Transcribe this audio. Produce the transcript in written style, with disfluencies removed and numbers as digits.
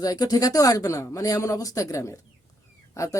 যায়, কেউ ঠেকাতেও আসবে না, মানে এমন অবস্থা গ্রামের। আর তাই।